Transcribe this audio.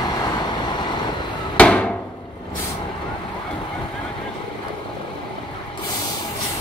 (no speech)